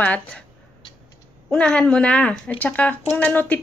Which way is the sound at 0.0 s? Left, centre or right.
Left.